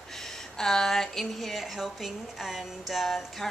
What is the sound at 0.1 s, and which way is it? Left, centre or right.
A woman's voice, centre.